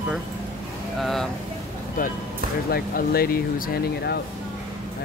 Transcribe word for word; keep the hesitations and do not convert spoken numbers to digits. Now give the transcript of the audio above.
Um, but there's like a lady who's handing it out.